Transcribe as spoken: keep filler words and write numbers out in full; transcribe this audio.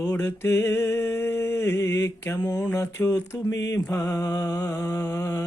করতে, কেমন আছো তুমি ভাই?